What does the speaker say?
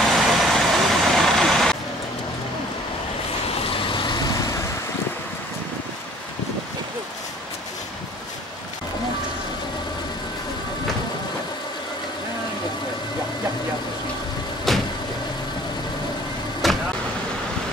Ja, ja, precies.